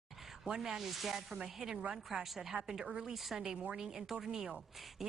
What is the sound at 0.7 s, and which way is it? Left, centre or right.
Speech, centre.